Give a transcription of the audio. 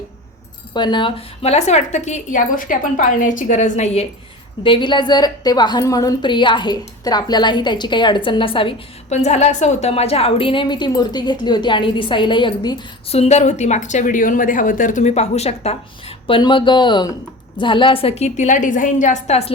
पण मला असं वाटतं की या गोष्टी आपण पाळण्याची गरज नाही आहे. देवीला जर ते वाहन म्हणून प्रिय आहे तर आपल्यालाही त्याची काही अडचण नसावी. पण झालं असं होतं, माझ्या आवडीने मी ती मूर्ती घेतली होती आणि दिसायलाही अगदी सुंदर होती. मागच्या व्हिडिओमध्ये हवं तर तुम्ही पाहू शकता. पण मग झालं असं की तिला डिझाईन जास्त असल्या.